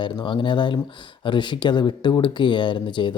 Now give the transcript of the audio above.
അങ്ങനെ ഏതായാലും ഋഷിക്കത് വിട്ടുകൊടുക്കുകയായിരുന്നു ചെയ്തത്.